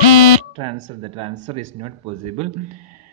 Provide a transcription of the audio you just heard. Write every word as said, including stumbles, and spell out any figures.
Transfer, the transfer is not possible.